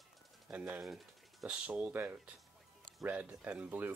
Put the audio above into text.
And then the sold out red and blue.